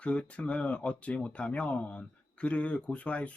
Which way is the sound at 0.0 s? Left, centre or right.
Left.